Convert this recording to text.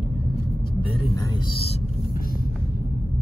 It's very nice.